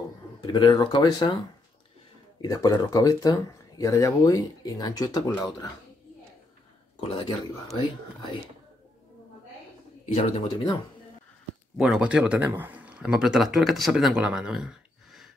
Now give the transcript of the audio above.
Primero he enroscado esa y después he enroscado esta y ahora ya voy y engancho esta con la otra. Con la de aquí arriba, ¿veis? Ahí. Y ya lo tengo terminado. Bueno, pues esto ya lo tenemos. Hemos apretado las tuercas, estas se aprietan con la mano, ¿eh?